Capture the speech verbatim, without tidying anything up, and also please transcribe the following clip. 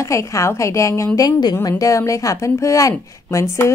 ไข่ขาวไข่แดงยังเด้งดึงเหมือนเดิมเลยค่ะเพื่อนๆ เหมือนซื้อ